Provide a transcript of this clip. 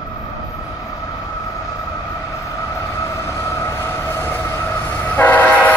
(no speech)